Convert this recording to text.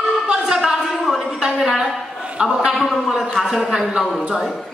परीक्षा दार्जिलिङमा भने कि ताइने डाँडा, अब काठमाडौँमा मलाई थाहा छैन कहाँनिर लाउनुहुन्छ है।